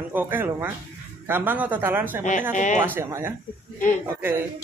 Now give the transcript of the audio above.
Oke lho, Mak. Gampang kok totalan, yang penting aku puas ya, Mak ya. Oke.